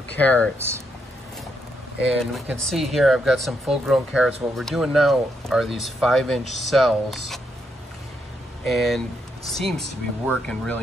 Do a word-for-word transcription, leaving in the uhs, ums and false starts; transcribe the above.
Carrots. And we can see here I've got some full-grown carrots. What we're doing now are these five inch cells, and it seems to be working really.